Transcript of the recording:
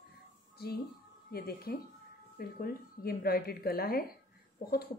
जी। ये देखें, बिल्कुल ये एम्ब्रॉयडर्ड गला है, बहुत खूब।